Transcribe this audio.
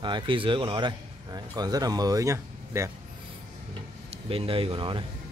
Đấy, phía dưới của nó đây. Đấy, còn rất là mới nhá, đẹp. Bên đây của nó đây.